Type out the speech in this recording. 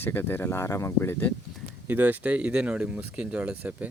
ಅವಶ್ಯಕತೆ ಇರಲ್ಲ, ಆರಾಮಾಗಿ ಬೆಳೀತೆ. ಇದು ಅಷ್ಟೇ. ಇದೆ ನೋಡಿ ಮುಸ್ಕಿನ ಜೋಳ ಸೆಪೆ.